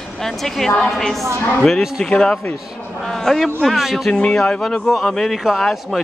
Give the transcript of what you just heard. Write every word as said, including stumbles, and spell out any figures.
And ticket office. Where is ticket office? Are you bullshitting me? I wanna go America, ask my.